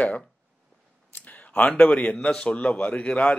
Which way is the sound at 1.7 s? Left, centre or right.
Centre.